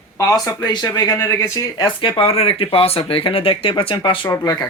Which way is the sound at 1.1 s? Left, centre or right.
Left.